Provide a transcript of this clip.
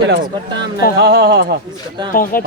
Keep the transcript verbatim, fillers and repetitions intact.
হ্যাঁ হ্যাঁ হ্যাঁ।